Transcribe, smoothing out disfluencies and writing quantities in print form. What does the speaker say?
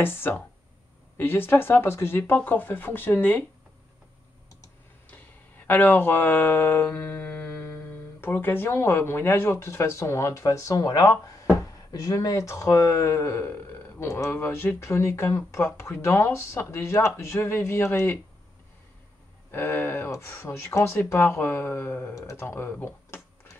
S. Et j'espère ça parce que je n'ai pas encore fait fonctionner. Alors, pour l'occasion, bon, il est à jour de toute façon, hein, de toute façon, voilà. Je vais mettre... bon, je vais cloner quand même par prudence. Déjà, je vais virer... Je vais commencer par... Attends, bon.